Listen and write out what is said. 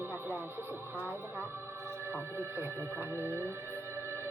การแสดงชุดสุดท้ายนะคะ ของพิธีเปิดในครั้งนี้